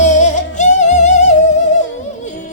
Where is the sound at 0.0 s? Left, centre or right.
Left.